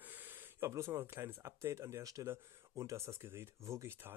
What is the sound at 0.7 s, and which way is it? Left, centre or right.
Speech, right.